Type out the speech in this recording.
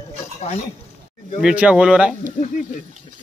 मिर्ची का घोल हो रहा है।